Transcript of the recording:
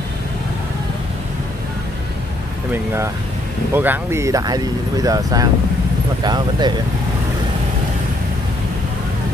Thì mình cố gắng đi đại đi, bây giờ sang là cả vấn đề.